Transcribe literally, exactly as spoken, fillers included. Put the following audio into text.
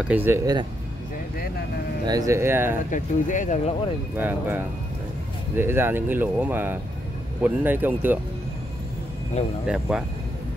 Cái rễ này. Rễ, rễ là, là, Đấy, rễ chui rễ ra lỗ này. Vâng vâng. Rễ ra những cái lỗ mà quấn lấy cái ông tượng. Đẹp quá.